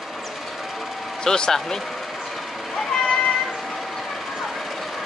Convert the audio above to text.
Susah mi.